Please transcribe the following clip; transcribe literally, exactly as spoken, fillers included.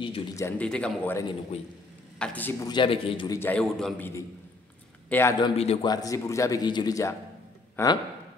I joli ja n tɛ i tɛ ka mɔgɔ wɛrɛ neni koyi. Artiste buruja bɛ k'e joli ja, e y'o dɔn bi de. E y'a dɔn bi de ko artiste buruja bɛ k'i joli ja, han.